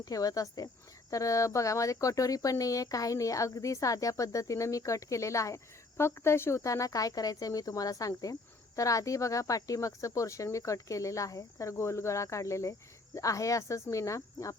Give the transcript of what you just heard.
ठेवत असते. तर बघा, माझे कटोरी पण नाही आहे, काही नाही, अगदी साध्या पद्धतीनं मी कट केलेलं आहे. फक्त शिवताना काय करायचं आहे मी तुम्हाला सांगते. तर आधी बघा, पाठीमागचं पोर्शन मी कट केलेलं आहे. तर गोल गळा काढलेले आहे. असंच मी ना.